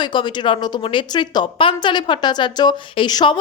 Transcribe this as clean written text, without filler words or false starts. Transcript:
ওই কমিটির অন্যতম নেতৃত্ব পাঞ্চালী ভট্টাচার্য এই।